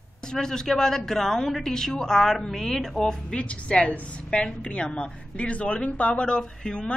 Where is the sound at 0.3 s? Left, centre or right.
Centre.